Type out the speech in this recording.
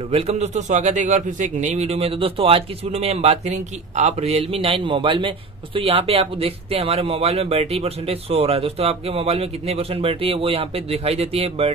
Welcome दोस्तों, स्वागत है एक बार फिर से एक नई वीडियो में। तो दोस्तों आज की इस वीडियो में हम बात करेंगे कि आप Realme 9 mobile में दोस्तों यहाँ पे आप देख सकते हैं हमारे मोबाइल में battery percentage show हो रहा है। दोस्तों आपके मोबाइल में कितने परसेंट बैटरी है वो यहाँ पे दिखाई देती है।